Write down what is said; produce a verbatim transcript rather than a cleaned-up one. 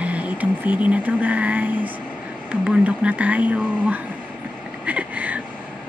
Itong ferry na to, guys. Pabundok na tayo.